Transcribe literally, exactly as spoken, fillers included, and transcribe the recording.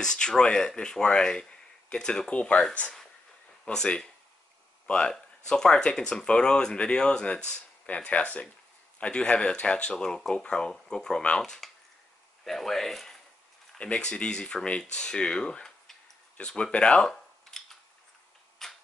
Destroy it before I get to the cool parts. We'll see. But so far I've taken some photos and videos and it's fantastic. I do have it attached to a little GoPro, GoPro mount. That way it makes it easy for me to just whip it out.